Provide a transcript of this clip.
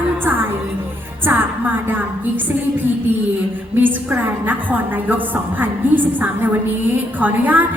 ใจ จากมาดามกิกซี่พีดีมิสแกรนด์นครนายก 2023 ในวันนี้ ขออนุญาต